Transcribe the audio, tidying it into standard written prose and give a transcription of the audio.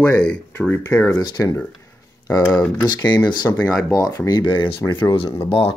Way to repair this tender. This came as something I bought from eBay, and somebody throws it in the box.